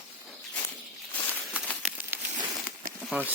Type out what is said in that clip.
Ось.